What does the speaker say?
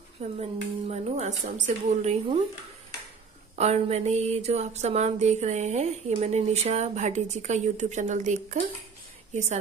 मैं मनु आसाम से बोल रही हूँ और मैंने ये जो आप सामान देख रहे हैं ये मैंने निशा भाटी जी का यूट्यूब चैनल देखकर ये सारा।